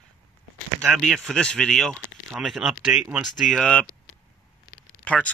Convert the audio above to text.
That'll be it for this video. I'll make an update once the parts